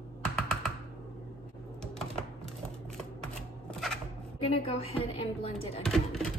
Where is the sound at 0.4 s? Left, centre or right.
Centre.